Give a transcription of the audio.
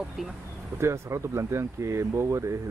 Óptima. Ustedes hace rato plantean que en Bouwer es